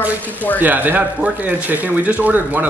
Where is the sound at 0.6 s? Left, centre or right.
Right.